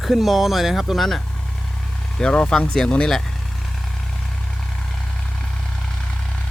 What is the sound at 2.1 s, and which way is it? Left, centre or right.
Speech, centre.